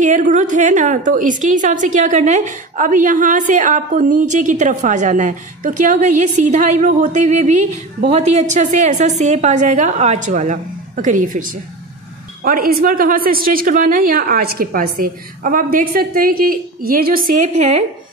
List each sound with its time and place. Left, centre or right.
0.0 s a woman's voice: right
12.4 s a woman's voice: right